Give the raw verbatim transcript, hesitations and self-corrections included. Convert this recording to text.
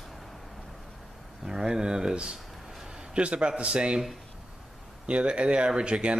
All right, and it is just about the same. Yeah, they, they average again.